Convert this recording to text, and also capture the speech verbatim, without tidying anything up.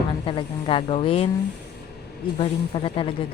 Naman talagang gagawin. Iba rin pala talaga.